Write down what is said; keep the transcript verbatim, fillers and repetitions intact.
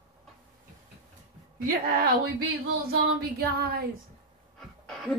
Yeah, we beat little zombie guys!